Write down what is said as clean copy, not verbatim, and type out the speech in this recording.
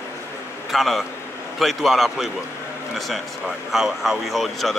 Kind of play throughout our playbook, in a sense, like how we hold each other.